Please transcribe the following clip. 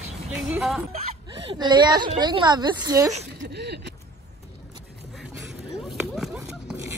Lea, spring mal ein bisschen.